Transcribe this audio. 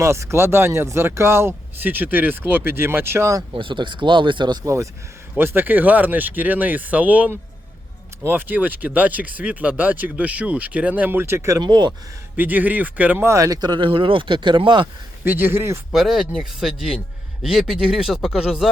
У нас складання дзеркал, всі чотири склопідіймача. Ось отак склалися, розклалися. Ось такий гарний шкіряний салон. У автівочки датчик світла, датчик дощу, шкіряне мультикермо, підігрів керма, електрорегулювання керма, підігрів передніх сидінь. Є підігрів, зараз покажу.